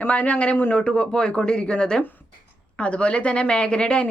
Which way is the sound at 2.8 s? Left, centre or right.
Left.